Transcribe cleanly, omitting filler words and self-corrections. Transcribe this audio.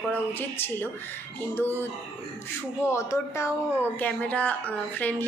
করা উচিত ছিল, কিন্তু শুভ অতটাও ক্যামেরা ফ্রেন্ডলি।